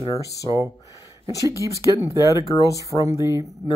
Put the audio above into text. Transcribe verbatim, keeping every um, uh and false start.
Nurse. So, and she keeps getting that girls from the nurse.